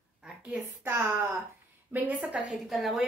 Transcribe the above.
Aquí está. Ven esta tarjetita, la voy